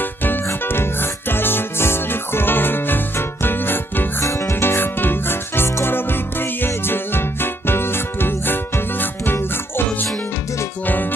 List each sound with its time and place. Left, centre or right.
0.0 s music: left
4.2 s music: left